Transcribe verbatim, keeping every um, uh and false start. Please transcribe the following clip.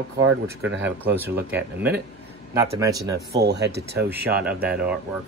Card, which we're gonna have a closer look at in a minute. Not to mention a full head-to-toe shot of that artwork.